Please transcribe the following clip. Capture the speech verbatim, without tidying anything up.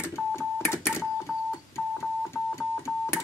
(no speech)